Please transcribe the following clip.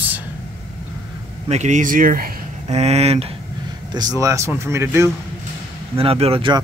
Make it easier, and this is the last one for me to do, and then I'll be able to drop.